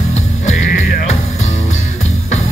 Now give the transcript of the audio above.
Hey, yeah.